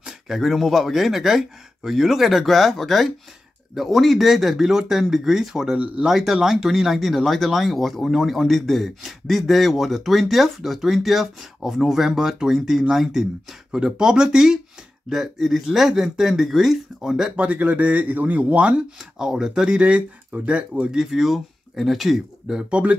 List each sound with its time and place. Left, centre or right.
0.3 s speech: centre
17.4 s speech: right
21.0 s speech: centre
22.7 s speech: centre